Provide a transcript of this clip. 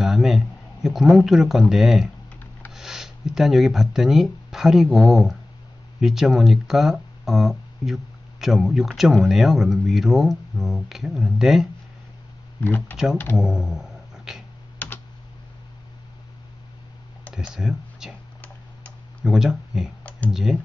다음에 구멍 뚫을 건데 일단 여기 봤더니 8이고 1.5니까 6.5, 6.5네요. 그러면 위로 이렇게 하는데 6.5 이렇게 됐어요. 이제 요거죠? 예, 현재.